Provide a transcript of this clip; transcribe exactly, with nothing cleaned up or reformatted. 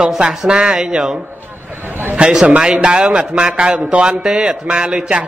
ក្នុងសាសនាឯងញោម។ ហើយសម័យដើមអាត្មាកើតមិនទាន់ទេ អាត្មាលើចាស់។